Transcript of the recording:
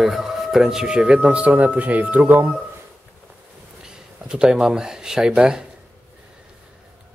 Wkręcił się w jedną stronę, później w drugą. A tutaj mam siajbę.